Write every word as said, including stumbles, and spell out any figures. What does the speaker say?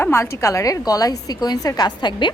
Multi কালারের, গলায় সিকোয়েন্সের কাজ থাকবে।